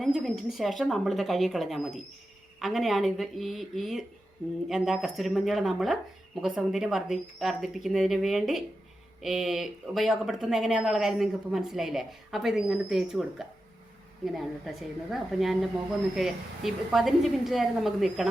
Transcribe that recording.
5 മിനിറ്റിന് ശേഷം നമ്മളിത് കഴുകിക്കളഞ്ഞാൽ മതി. അങ്ങനെയാണിത് ഈ ഈ എന്താ കസ്തൂരി മഞ്ഞൾ നമ്മൾ മുഖസൗന്ദര്യം വർദ്ധിപ്പിക്കുന്നതിന് വേണ്ടി ഉപയോഗപ്പെടുത്തുന്നത് എങ്ങനെയാണെന്നുള്ള കാര്യം നിങ്ങൾക്കിപ്പോൾ മനസ്സിലായില്ലേ? അപ്പോൾ ഇതിങ്ങനെ തേച്ച് കൊടുക്കുക. ഇങ്ങനെയാണ് കേട്ടോ ചെയ്യുന്നത്. അപ്പോൾ ഞാൻ എന്റെ മുഖം ഒന്ന് ഈ 15 മിനിറ്റ് നേരം നമുക്ക് നിൽക്കണം.